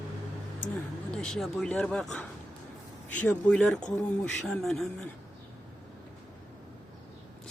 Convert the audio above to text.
Bu da şebuylar bak. Şebuylar kurumuş hemen hemen.